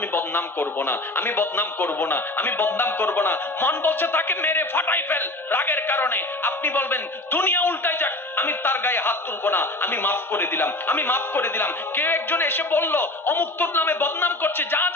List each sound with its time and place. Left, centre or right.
0.1 s speech: left